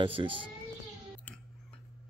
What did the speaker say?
Crisis.